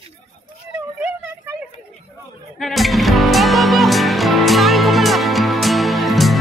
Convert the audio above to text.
போ போ போ, சாமி கும்பிடலாம்.